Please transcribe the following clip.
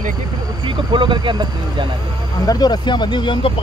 लेके फिर उसी को फॉलो करके अंदर जाना है। अंदर जो रस्सियाँ बंधी हुई है उनको।